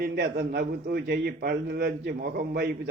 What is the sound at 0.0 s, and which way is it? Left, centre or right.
A man's voice, right.